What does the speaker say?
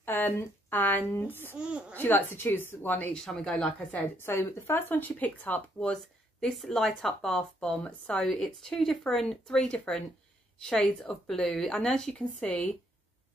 And she likes to choose one each time we go, like I said. So the first one she picked up was this light up bath bomb. So it's three different shades of blue. And as you can see,